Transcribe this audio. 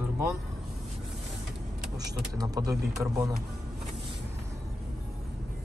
Карбон. Ну что ты наподобие карбона.